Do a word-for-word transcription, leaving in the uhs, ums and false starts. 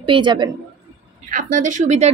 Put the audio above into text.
পেয়ে যাবেন। আপনাদের সুবিধার।